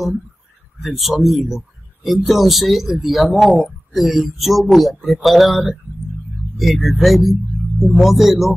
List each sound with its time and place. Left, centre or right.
0.8 s speech: centre